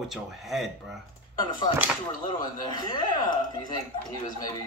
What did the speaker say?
With your head, bruh. Trying to find Stuart Little in there. Yeah. Do you think he was maybe